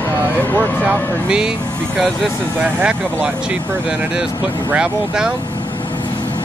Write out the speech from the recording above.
It works out for me because this is a heck of a lot cheaper than it is putting gravel down.